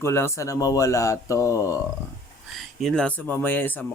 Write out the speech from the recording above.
Ko lang sana mawala to. Yun lang, so mamaya isama.